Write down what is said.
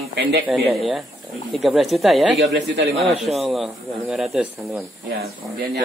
Pendek ya. 13 juta ya. 13.500.000. Masya Allah, 500 teman-teman. Ya, kemudian.